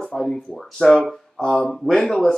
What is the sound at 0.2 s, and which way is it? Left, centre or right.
Speech, centre.